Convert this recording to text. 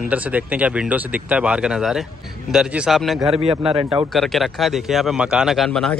अंदर से देखते हैं क्या विंडो से दिखता है बाहर का नज़ारे। दर्जी साहब ने घर भी अपना रेंट आउट करके रखा है। देखिए यहाँ पे मकान अकान बना।